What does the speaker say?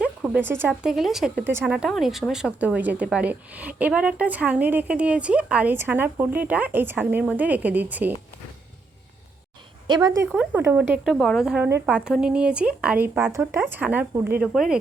খুব বেশি চাপতে গেলে সেক্ষেত্রে ছানাটা অনেক সময় শক্ত হয়ে যেতে পারে। এবার একটা ছাঁকনি রেখে দিয়েছি, আর এই ছানার পুডলিটা এই ছাঁকনির মধ্যে রেখে দিচ্ছি। এবার দেখুন মোটামুটি একটা বড় ধরনের পাথর নিয়ে নিয়েছি, আর এই পাথরটা ছানার পুডলির ওপরে রেখে।